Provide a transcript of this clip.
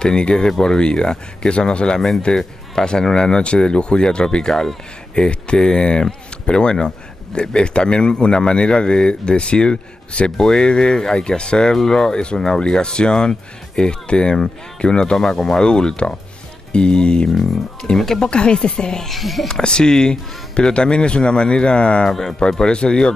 Ni que es de por vida, que eso no solamente pasa en una noche de lujuria tropical. Pero bueno, es también una manera de decir se puede, hay que hacerlo, es una obligación que uno toma como adulto. Y que pocas veces se ve. Sí, pero también es una manera, por eso digo.